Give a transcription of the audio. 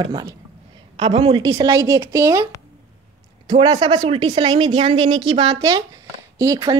Normal. अब हम उल्टी सिलाई देखते हैं। थोड़ा सा बस उल्टी सिलाई में ध्यान देने की बात है। एक फंदा।